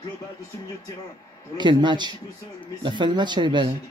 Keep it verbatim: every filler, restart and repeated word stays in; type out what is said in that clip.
Quel match! La fin de match, elle est belle.